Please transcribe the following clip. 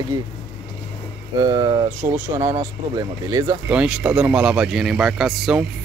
Solucionar o nosso problema, beleza? Então a gente tá dando uma lavadinha na embarcação.